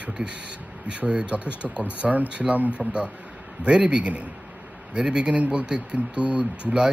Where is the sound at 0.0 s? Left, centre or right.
Right.